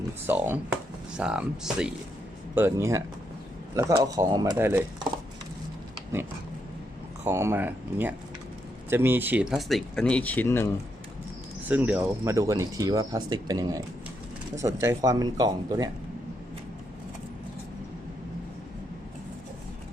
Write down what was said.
2 3 4 เปิดงี้ฮะ แล้วก็เอาของออกมาได้เลย นี่ ของออกมาอย่างเงี้ย จะมีฉีดพลาสติก อันนี้อีกชิ้นหนึ่ง ซึ่งเดี๋ยวมาดูกันอีกทีว่าพลาสติกเป็นยังไง ถ้าสนใจความเป็นกล่องตัวเนี้ย